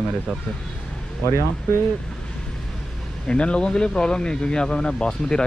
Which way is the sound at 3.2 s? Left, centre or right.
Left.